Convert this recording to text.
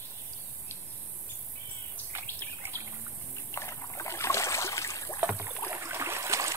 (no speech)